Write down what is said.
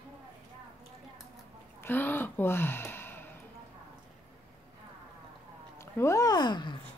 와. 와.